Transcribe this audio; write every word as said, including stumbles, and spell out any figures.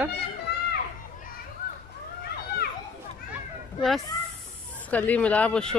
بس خليهم يلعبوا شوية.